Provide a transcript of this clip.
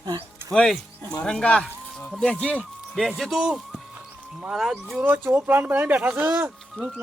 ભાઈ રંગા, બેસજે બેસજે તું. મારા જોરો ચો પ્લાન બનાવી બેઠા છે.